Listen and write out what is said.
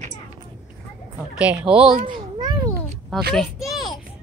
Okay, hold. Mommy. Okay. This.